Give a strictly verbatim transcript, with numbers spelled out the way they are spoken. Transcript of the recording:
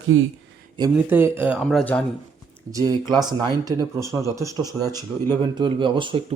কি এমনিতে আমরা জানি যে ক্লাস নাইন টেনে প্রশ্ন যথেষ্ট সোজা ছিল, ইলেভেন টুয়েলভে অবশ্যই একটু।